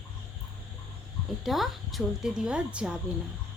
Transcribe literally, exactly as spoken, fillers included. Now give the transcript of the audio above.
এটা চলতে দেওয়া যাবে না।